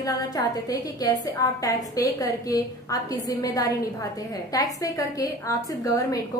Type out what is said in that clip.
दिलाना चाहते थे कि कैसे आप टैक्स पे करके आपकी जिम्मेदारी निभाते हैं। टैक्स पे करके आप सिर्फ गवर्नमेंट को।